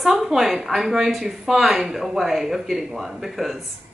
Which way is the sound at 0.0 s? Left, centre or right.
Centre.